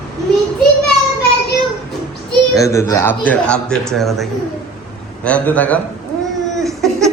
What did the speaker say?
এই দে, আপডেট চেহারা দেখেন। ভাই, আপনি তাকান।